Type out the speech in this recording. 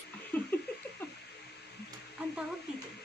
Ang tawag dito.